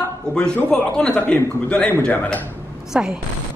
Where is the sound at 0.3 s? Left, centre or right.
Centre.